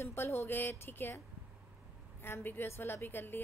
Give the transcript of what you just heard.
Simple हो गए, ठीक है, एम्बिगुअस वाला भी कर लिया।